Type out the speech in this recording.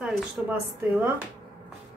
Ставить, чтобы остыло.